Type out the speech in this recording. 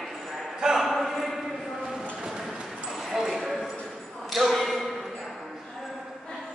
Tunnel. Toby. Toby.